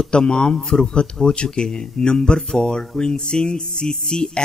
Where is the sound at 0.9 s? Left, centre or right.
Left.